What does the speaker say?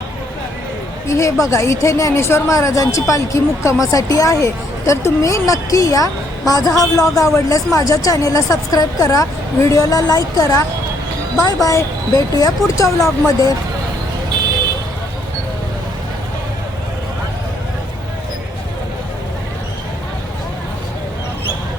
हे बघा, इथे ज्ञानेश्वर महाराजांची पालखी मुक्कामासाठी आहे. तर तुम्ही नक्की या. माझा हा व्लॉग आवडल्यास माझ्या चॅनेलला सबस्क्राईब करा, व्हिडिओला लाईक करा. बाय बाय, भेटूया पुढच्या व्लॉगमध्ये.